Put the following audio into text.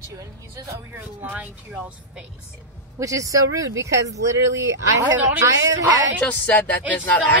And he's just over here lying to y'all's face. Which is so rude because literally I have just said that there's not